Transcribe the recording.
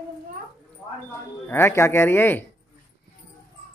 है क्या कह रही है?